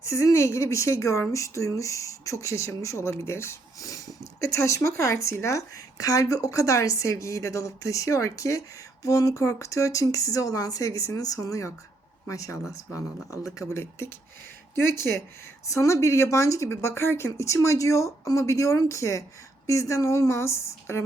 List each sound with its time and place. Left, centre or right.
0.0 s speech: left
15.6 s speech: left